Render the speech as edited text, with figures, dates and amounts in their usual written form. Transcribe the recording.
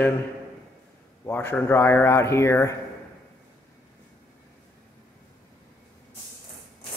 Washer and dryer out here.